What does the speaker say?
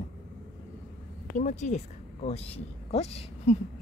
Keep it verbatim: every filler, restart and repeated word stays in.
気持ちいいですか？ゴシゴシ。